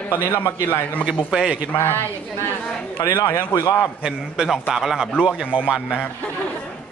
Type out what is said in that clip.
ตอนนี้เรามากินอะไรเรามากินบุฟเฟ่ต์อย่าคิดมาก ตอนนี้ระหว่างที่นั่งคุยก็เห็นเป็นสองสาวกำลังแบบลวกอย่างเมามันนะครับ